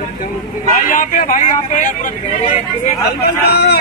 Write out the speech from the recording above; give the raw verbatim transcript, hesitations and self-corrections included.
भाई यहाँ पे, भाई यहाँ पे।